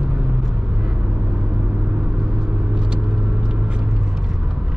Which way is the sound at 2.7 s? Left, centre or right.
Centre.